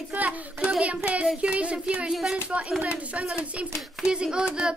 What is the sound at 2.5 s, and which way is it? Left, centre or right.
Speech, centre.